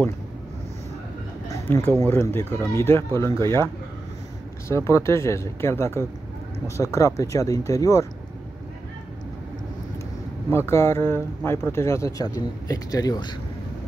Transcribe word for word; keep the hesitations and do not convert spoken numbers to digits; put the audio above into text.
Bun. Încă un rând de cărămidă pe lângă ea să protejeze. Chiar dacă o să crape cea de interior, măcar mai protejează cea din exterior.